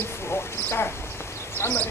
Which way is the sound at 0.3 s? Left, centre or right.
Left.